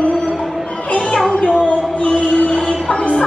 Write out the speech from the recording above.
豈有玉兒分？